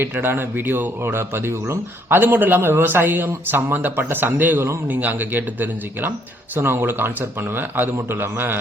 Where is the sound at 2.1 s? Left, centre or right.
Right.